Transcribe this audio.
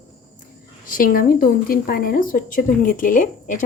शेंगा मी 2-3 पाण्यानं स्वच्छ धुवून घेतलेले. याच्या.